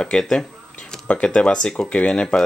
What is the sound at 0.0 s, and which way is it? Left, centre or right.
Speech, centre.